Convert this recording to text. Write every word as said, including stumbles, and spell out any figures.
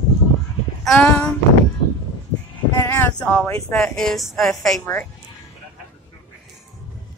Um, and as always, that is a favorite.